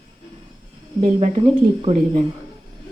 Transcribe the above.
Bell বাটনে click করে দেবেন।